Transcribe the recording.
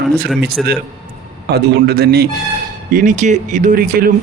ശ്രമിച്ചത്. അതുകൊണ്ട് തന്നെ എനിക്ക് ഇതൊരിക്കലും